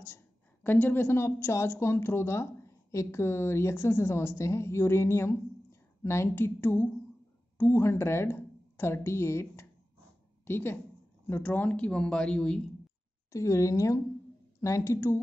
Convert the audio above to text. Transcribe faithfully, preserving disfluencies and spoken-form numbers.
Conservation of charge को हम through the एक रिएक्शन से समझते हैं। Uranium ninety two two hundred thirty eight, ठीक है, न्यूट्रॉन की बमबारी हुई तो uranium ninety two.